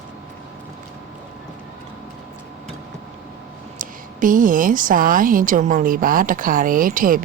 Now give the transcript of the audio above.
ပြီးရင်ဆားဟင်းချိုမှုန့်လေးပါတခါတည်းထည့်။